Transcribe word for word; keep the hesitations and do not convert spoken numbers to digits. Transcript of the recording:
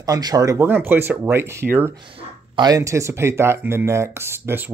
Uncharted, we're gonna place it right here. I anticipate that in the next, this